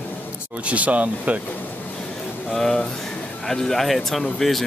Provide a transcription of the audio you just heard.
What you saw on the pick? I had tunnel vision.